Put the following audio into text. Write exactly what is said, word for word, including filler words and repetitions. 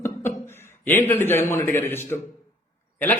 ఏంటండి జగన్మోహన్ రెడ్డి గారి లిస్టు?